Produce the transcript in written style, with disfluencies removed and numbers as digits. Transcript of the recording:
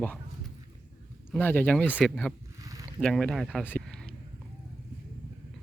บ่ น่าจะยังไม่เสร็จครับ ยังไม่ได้ทาสี